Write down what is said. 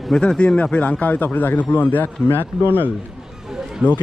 මෙතන තියෙන්නේ අපේ ලංකාවෙත් අපිට දකින්න පුළුවන් දෙයක් මැක්ඩොනල්ඩ්. ලෝකේ.